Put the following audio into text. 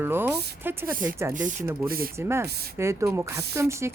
퇴치가 될지 안 될지는 모르겠지만 그래도 뭐 가끔씩.